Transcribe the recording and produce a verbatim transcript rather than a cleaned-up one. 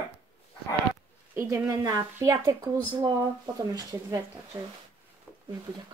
Ideme na piate kúzlo, potom ešte dve, takže už bude.